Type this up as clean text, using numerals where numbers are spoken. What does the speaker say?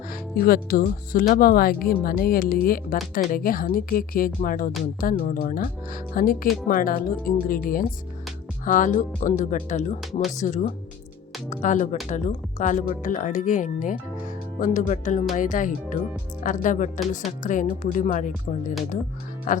ಇವತ್ತು ಸುಲಭವಾಗಿ ಮನೆಯಲ್ಲಿಯೇ ಬರ್ತಡೆಗೆ ಹನಿ ಕೇಕ್ ಹೇಗೆ ಮಾಡೋದು ಅಂತ ನೋಡೋಣ. ಹನಿ ಕೇಕ್ ಮಾಡಲು ಇಂಗ್ರೀಡಿಯೆಂಟ್ಸ್: ಹಾಲು ಒಂದು ಬಟ್ಟಲು, ಮೊಸರು ಕಾಲು ಬಟ್ಟಲು, ಕಾಲು ಬಟ್ಟಲು ಅಡುಗೆ ಎಣ್ಣೆ, ಒಂದು ಬಟ್ಟಲು ಮೈದಾ ಹಿಟ್ಟು, ಅರ್ಧ ಬಟ್ಟಲು ಸಕ್ಕರೆಯನ್ನು ಪುಡಿ ಮಾಡಿಟ್ಕೊಂಡಿರೋದು, ಅರ್ಧ.